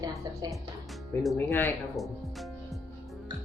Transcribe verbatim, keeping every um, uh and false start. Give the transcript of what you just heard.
จ้าแซ่บๆจ้ะ เมนูง่ายๆครับผม